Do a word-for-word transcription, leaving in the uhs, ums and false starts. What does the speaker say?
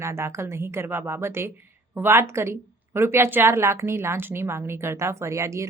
દાખલ નહીં કરવા બાબતે વાત કરી રૂપિયા ચાર લાખની લાંચની માંગણી કરતા ફરિયાદીએ.